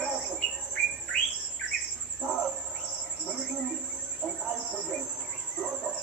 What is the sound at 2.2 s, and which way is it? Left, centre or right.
Bird, centre.